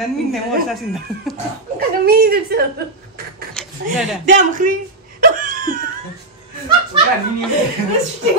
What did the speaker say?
मिनिनाय महर जासिगोन। ओंखायनो मिनिदोंसो। दे दे। दे आमख्रि।